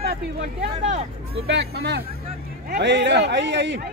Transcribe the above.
Papi, volteando. Go back, mamá. Ahí, ahí, ahí.